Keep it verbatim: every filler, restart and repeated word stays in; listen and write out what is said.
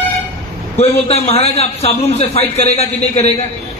कोई बोलता है महाराज आप साबरूम से फाइट करेगा कि नहीं करेगा।